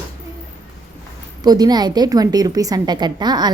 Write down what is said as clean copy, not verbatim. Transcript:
పుదీనా అయితే 20 రూపీస్ అంట కట్ట.